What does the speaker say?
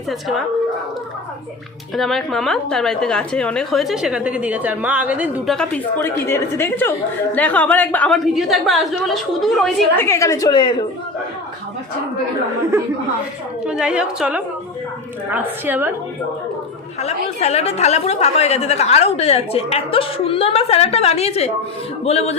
আজকে মা, আমার এক মামা তার বাড়িতে গাছে অনেক হয়েছে, সেখান থেকে দিয়ে গেছে। আর মা আগের দিন 2 টাকা পিস করে কিনে এনেছে, দেখেছো? দেখো আবার একবার আমার ভিডিওতে একবার আসবে বলে সুদূর ওই দিক থেকে এখানে চলে এলো। যাই হোক চলো আসছি আবার। থালা পুরো স্যালাডের থালা পুরো ফাঁকা হয়ে গেছে, দেখো আরো উঠে যাচ্ছে। এত সুন্দর মা স্যালাডটা বানিয়েছে বলে বোঝা।